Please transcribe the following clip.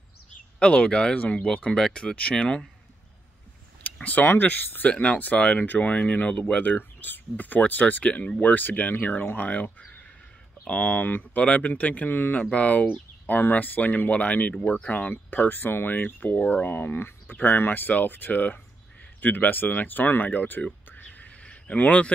Hello guys, and welcome back to the channel. So I'm just sitting outside enjoying, you know, the weather before it starts getting worse again here in Ohio. But I've been thinking about arm wrestling and what I need to work on personally for preparing myself to do the best of the next tournament I go to. And one of the